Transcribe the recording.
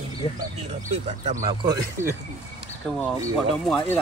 ဘၣ်ဒ်လီၤပ့ၢ်ဘၣ်တၢ်မၤခိၣ်, ပှၤဒီမါဝၤအ့ၣ်လ